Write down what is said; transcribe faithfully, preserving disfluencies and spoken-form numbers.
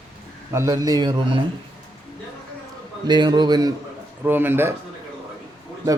നല്ലൊരു ലിവിങ് റൂമാണ്. ലിവിങ് റൂമിൻ റൂമിന്റെ.